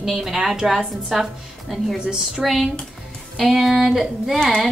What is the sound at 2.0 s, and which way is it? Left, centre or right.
Speech, right.